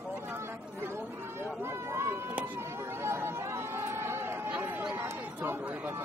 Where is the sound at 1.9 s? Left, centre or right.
Right.